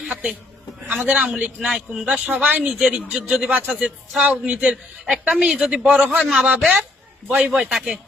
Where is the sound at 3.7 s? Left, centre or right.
Centre.